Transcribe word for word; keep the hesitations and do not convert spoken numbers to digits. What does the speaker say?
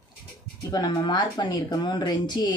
இப்போ நம்ம மார்க் பண்ணியிருக்க மூன்றரை இன்ச்சு.